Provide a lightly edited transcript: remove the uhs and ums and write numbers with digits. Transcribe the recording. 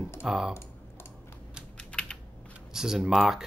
This is in Mach.